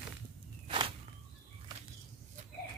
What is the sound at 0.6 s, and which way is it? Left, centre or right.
Walk, right.